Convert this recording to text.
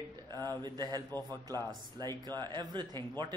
With the help of a class, like everything, whatever.